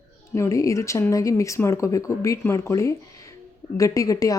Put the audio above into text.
ನೋಡಿ, ಇದು ಚೆನ್ನಾಗಿ ಮಿಕ್ಸ್ ಮಾಡ್ಕೋಬೇಕು. ಬೀಟ್ ಮಾಡ್ಕೊಳ್ಳಿ, ಗಟ್ಟಿ ಗಟ್ಟಿ.